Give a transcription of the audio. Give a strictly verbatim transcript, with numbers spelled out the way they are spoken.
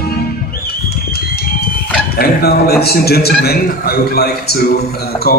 And now, ladies and gentlemen, I would like to uh, call.